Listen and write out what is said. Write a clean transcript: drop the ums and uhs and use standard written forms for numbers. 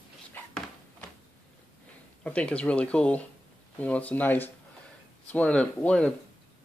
I think it's really cool. You know, it's one of the